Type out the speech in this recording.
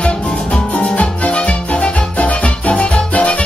(no speech)